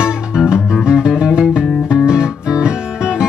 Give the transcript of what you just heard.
(no speech)